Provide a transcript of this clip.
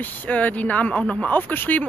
Ich die Namen auch nochmal aufgeschrieben.